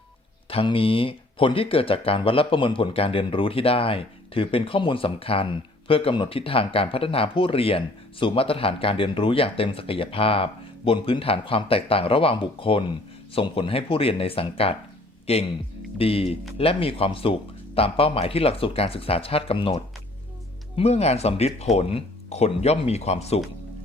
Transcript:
ทั้งนี้ผลที่เกิดจากการวัดและประเมินผลการเรียนรู้ที่ได้ ถือเป็นข้อมูลสำคัญ เพื่อกำหนดทิศทางการพัฒนาผู้เรียน สู่มาตรฐานการเรียนรู้อย่างเต็มศักยภาพ บนพื้นฐานความแตกต่างระหว่างบุคคล ส่งผลให้ผู้เรียนในสังกัด เก่ง ดี และมีความสุข ตามเป้าหมายที่หลักสูตรการศึกษาชาติกำหนด เมื่องานสัมฤทธิ์ผล คนย่อมมีความสุข